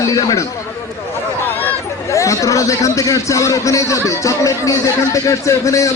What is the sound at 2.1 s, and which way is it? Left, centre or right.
A man's voice, left.